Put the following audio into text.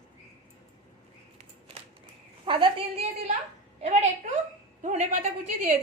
সাদা তিল দিয়ে দিলাম। এবার একটু ধনে পাতা কুচি দিয়ে।